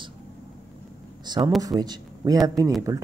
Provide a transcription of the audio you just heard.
some of which we have been able to.